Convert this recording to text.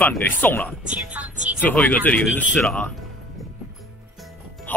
饭给送了。最后一个这里也是了啊。好。